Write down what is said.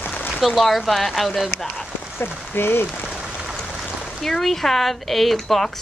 The larva out of that. It's a big. Here we have a box